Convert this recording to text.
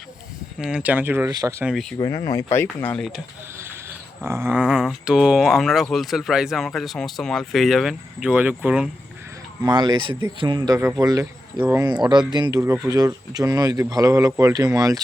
চানাচুর রডের স্ট্রাকচার আমি বিক্রি করি না, নয় পাইপ নাহলে এটা। তো আপনারা হোলসেল প্রাইসে আমার কাছে সমস্ত মাল পেয়ে যাবেন, যোগাযোগ করুন, মাল এসে দেখুন দরকার পড়লে, এবং অর্ডার দিন দুর্গাপুজোর জন্য যদি ভালো ভালো কোয়ালিটির মাল।